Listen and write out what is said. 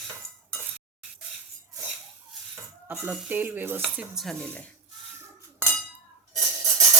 आपलं तेल व्यवस्थित झालेलं आहे.